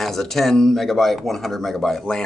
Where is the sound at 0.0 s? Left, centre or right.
Centre.